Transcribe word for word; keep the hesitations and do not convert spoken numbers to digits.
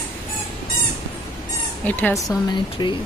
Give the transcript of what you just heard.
It has so many trees.